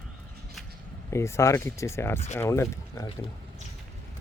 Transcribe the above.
ఈ సార్కి ఇచ్చేసి ఆర్సీ ఉండండి.